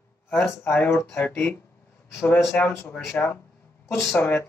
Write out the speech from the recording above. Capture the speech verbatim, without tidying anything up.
Ours आयोड thirty सुबह शाम सुबह शाम कुछ समय।